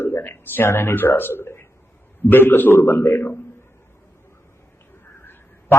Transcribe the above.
سکدے نیں، سیانے نہیں چڑھا سکدے، بے قصور بندے نوں۔